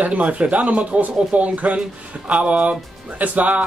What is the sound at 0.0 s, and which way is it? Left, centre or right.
Speech, right.